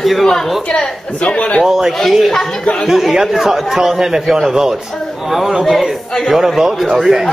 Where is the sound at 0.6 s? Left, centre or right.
Left.